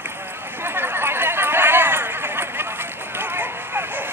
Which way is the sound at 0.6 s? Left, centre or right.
Right.